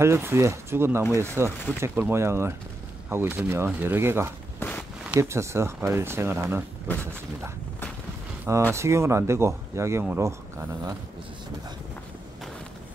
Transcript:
활엽수의 죽은 나무에서 부채꼴 모양을 하고 있으며 여러 개가 겹쳐서 발생을 하는 버섯입니다. 식용은 안되고 약용으로 가능한 버섯입니다.